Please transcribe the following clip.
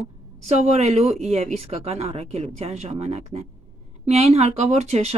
սովորելու և իսկական առաքելության ժամանակն է։ Միայն հարկավոր չէ։